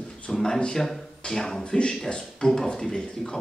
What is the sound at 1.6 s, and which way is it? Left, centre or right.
A man's voice, left.